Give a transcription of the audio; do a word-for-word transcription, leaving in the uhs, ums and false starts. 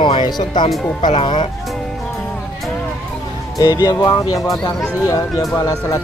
อยส้มตำปูปลาร้า Et viens voir, viens voir par ici, hein, viens voir la salade.